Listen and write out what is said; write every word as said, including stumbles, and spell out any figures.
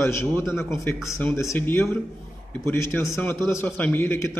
Ajuda na confecção desse livro e, por extensão, a toda a sua família que